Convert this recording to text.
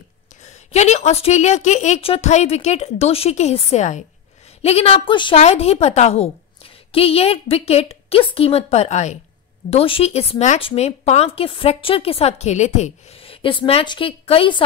यानी ऑस्ट्रेलिया के 1/4 विकेट दोषी के हिस्से आए। लेकिन आपको शायद ही पता हो कि यह विकेट किस कीमत पर आए। दोषी इस मैच में पांव के फ्रैक्चर के साथ खेले थे। इस मैच के कई